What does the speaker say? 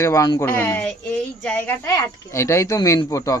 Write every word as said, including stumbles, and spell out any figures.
বারণ করবে না। হ্যাঁ, এই জায়গাটায় আটকে। এটাই তো মেন টপিক।